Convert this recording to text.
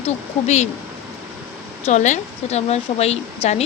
খুবই চলে, সেটা আমরা সবাই জানি।